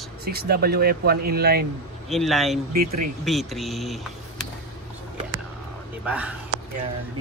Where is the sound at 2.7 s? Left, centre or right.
Right.